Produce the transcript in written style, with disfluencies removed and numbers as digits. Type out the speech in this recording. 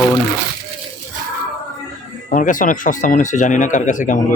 আমার কাছে অনেক সস্তা মনে হচ্ছে, জানি না কার কাছে কেমন।